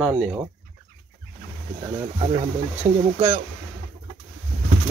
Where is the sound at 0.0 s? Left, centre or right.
Centre.